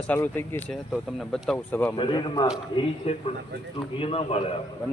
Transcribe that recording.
ચાલુ થઈ ગઈ છે, તો તમને બતાવું સભા મંડપ. શરીરમાં ઘી છે પણ સીધું ઘી ન મળે આપણને.